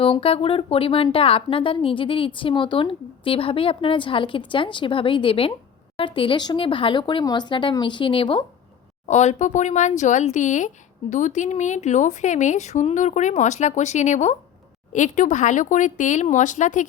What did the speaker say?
লঙ্কা গুঁড়োর পরিমাণটা আপনাদের নিজেদের ইচ্ছে মতন, যেভাবেই আপনারা ঝাল খেতে চান সেভাবেই দেবেন। আর তেলের সঙ্গে ভালো করে মশলাটা মিশিয়ে নেব। অল্প পরিমাণ জল দিয়ে 2-3 মিনিট লো ফ্লেমে সুন্দর করে মশলা কষিয়ে নেব। একটু ভালো করে তেল মশলা থেকে।